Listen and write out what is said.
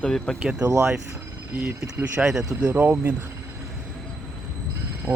Пакети Life і підключайте туди роумінг.